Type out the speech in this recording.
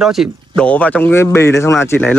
Đó chị đổ vào trong cái bì này xong là chị lại.